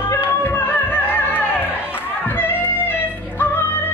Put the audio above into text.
Your word. Please order.